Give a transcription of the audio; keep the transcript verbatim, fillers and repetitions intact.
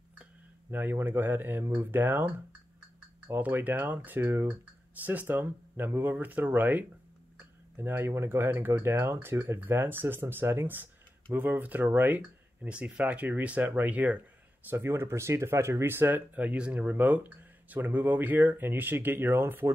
Now you wanna go ahead and move down, all the way down to System. Now move over to the right. And now you wanna go ahead and go down to Advanced System Settings. Move over to the right, and you see Factory Reset right here. So if you want to proceed to factory reset, uh, using the remote, so you wanna move over here, and you should get your own four